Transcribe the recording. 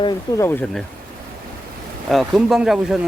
또 잡으셨네요. 아, 금방 잡으셨는데.